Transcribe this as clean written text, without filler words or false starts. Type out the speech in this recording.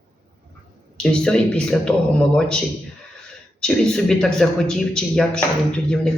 І все, і після того молодший. Чи він собі так захотів, чи як, що він тоді в них.